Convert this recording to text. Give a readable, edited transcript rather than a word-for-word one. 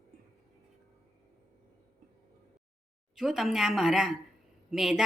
જો તમને આ મારા મેદા